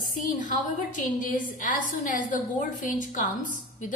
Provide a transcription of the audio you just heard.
Scene, however, changes as soon as the goldfinch comes with